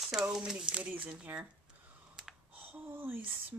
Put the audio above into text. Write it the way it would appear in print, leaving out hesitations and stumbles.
So many goodies in here. Holy